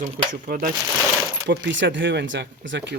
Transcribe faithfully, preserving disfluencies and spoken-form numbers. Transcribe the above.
Хочу продати по п'ятдесят гривень за, за кіло.